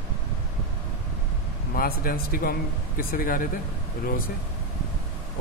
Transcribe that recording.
Mass density को हम किससे दिखा रहे थे? रो से।